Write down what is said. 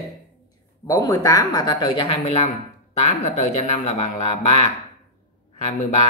48 mà ta trừ cho 25, 8 ta trừ cho 5 là bằng là 3, 23.